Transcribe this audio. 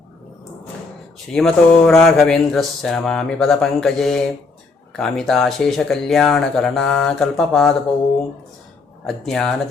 ಶ್ರೀಮತೋ ರಾಘವೇಂದ್ರಸ್ಯ ನಮಾಮಿ ಪದಪಂಕಜೇ. ಕಾಮಿತಾಶೇಷಕಲ್ಯಾಣಕರಣಾಕಲ್ಪಪಾದಪೌ. ಅಜ್ಞಾನ.